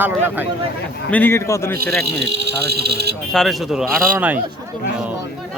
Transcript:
মিনিকেট কত নিচ্ছেন এক মিনিট? 17.5। 17.5, 18 নাই। ও।